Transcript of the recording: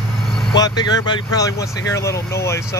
Well, I figure everybody probably wants to hear a little noise, so